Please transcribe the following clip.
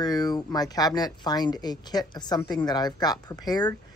Through my cabinet, find a kit of something that I've got prepared.